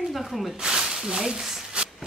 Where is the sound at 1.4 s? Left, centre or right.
Centre.